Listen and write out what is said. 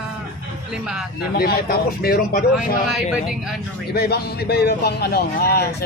Lima ata. Lima, tapos meron pa doon sa May mga iba ding ano eh. Iba-ibang pang ano.